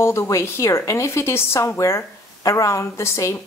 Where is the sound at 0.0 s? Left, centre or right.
Left.